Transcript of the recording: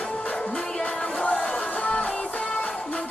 네가.